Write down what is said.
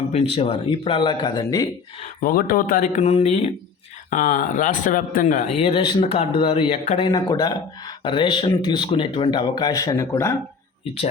పంపించేవారు. ఇప్పుడు అలా కాదండి. 1వ తారీఖు నుండి రాష్ట్ర వ్యాప్తంగా ఏ రేషన్ కార్డుదారు ఎక్కడైనా కూడా రేషన్ తీసుకునేటువంటి అవకాశాన్ని కూడా ఇచ్చారు.